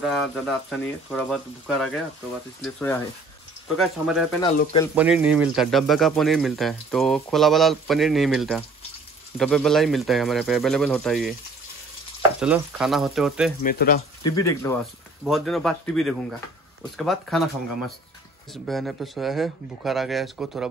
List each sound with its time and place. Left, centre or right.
0.0 s speech: centre
13.6 s speech: left
14.2 s speech: centre